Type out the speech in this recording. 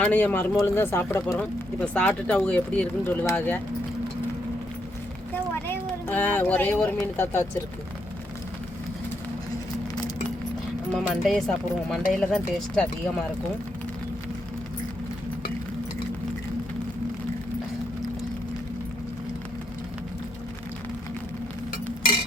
நானும் என் மருமகளும் தான் சாப்பிட போகிறோம். இப்போ சாப்பிட்டுட்டு அவங்க எப்படி இருக்குன்னு சொல்லுவாங்க. ஒரே ஒரு மீன் தாத்தா வச்சிருக்கு. நம்ம மண்டையை சாப்பிடுவோம். மண்டையில் தான் டேஸ்ட்டு அதிகமாக இருக்கும்.